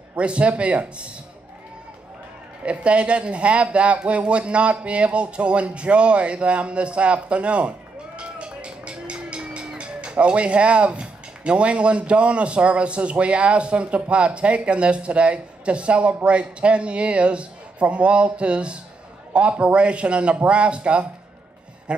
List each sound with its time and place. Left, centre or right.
0.1 s speech: right
2.6 s speech: right